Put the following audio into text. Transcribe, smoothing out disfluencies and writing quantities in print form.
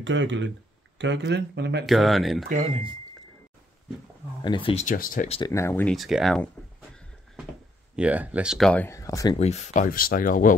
Gurgling. Gurgling? When I met Gurning. Gurning. And if he's just texted it now, we need to get out. Yeah, let's go. I think we've overstayed our welcome.